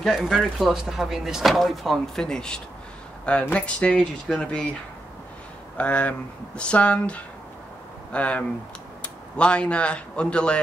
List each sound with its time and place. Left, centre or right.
0.0 s speech: centre
5.8 s speech: centre